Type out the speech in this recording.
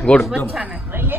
Good. खूपच छान आहे.